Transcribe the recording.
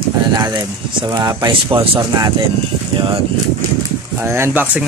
Ano natin, sa mga pa-sponsor natin. Yon. Unboxing.